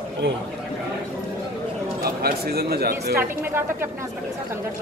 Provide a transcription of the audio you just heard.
ओह। आप हर सीजन में जाते हो? स्टार्टिंग में कहा था कि अपने हस्बैंड के साथ अंदर।